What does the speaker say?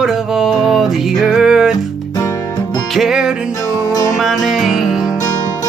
Of all the earth would care to know my name.